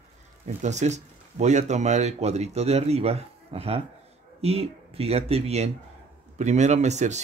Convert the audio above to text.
Entonces voy a tomar el cuadrito de arriba, ajá, y fíjate bien, primero me cercioro.